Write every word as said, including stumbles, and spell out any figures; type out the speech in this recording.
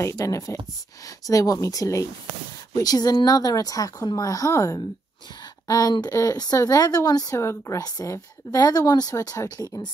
Benefits. So they want me to leave, which is another attack on my home. And uh, so they're the ones who are aggressive. They're the ones who are totally